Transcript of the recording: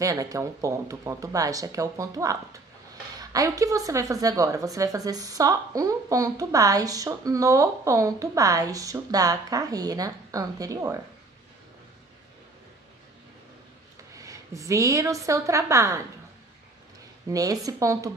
Vendo? Aqui é um ponto, o ponto baixo, aqui é o ponto alto. Aí, o que você vai fazer agora? Você vai fazer só um ponto baixo no ponto baixo da carreira anterior. Vira o seu trabalho. Nesse ponto